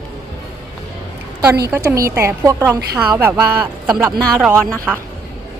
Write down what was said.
ตอนนี้ก็จะมีแต่พวกรองเท้าแบบว่าสำหรับหน้าร้อนนะคะ